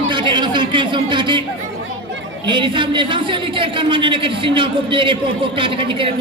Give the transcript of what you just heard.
Tate Alassane Kane som tate. Et les anciens lutteurs kan manane kati Sindian pop dere pop pop tate kaji kere.